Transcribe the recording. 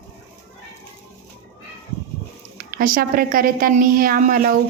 अशा प्रकारे त्यांनी हे आम्हाला.